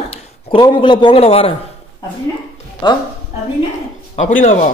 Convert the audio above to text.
குரோமுக்குள்ள போங்க, நான் வரேன். அப்படின்னா? ஆ? அப்படின்னா? அப்படின்னாவா?